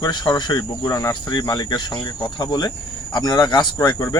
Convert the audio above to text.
করে সরাসরি বগুড়া নার্সারি মালিকের সঙ্গে কথা বলে আপনারা গাছ ক্রয় করবেন।